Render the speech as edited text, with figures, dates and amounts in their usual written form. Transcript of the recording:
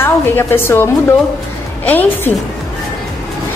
O que que a pessoa mudou, enfim.